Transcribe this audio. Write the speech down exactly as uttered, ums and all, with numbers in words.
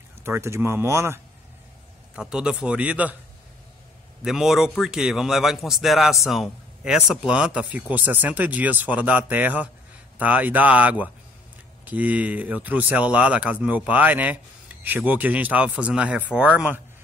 A torta de mamona tá toda florida. Demorou por quê? Vamos levar em consideração. Essa planta ficou sessenta dias fora da terra, tá? E da água. Que eu trouxe ela lá da casa do meu pai, né? Chegou que a gente tava fazendo a reforma.